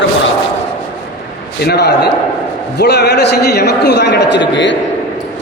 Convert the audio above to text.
போகிறான். என்னடா அது, இவ்வளோ வேலை செஞ்சு எனக்கும் தான் கிடச்சிருக்கு.